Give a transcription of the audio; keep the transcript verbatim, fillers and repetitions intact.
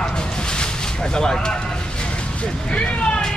Laita laita.